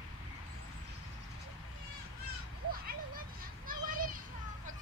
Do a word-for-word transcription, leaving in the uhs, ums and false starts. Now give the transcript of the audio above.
O, ale ładna, mała rybka.